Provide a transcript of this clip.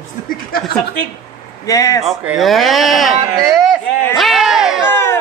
Something. Yes. Okay. Yeah! Yes. Hey!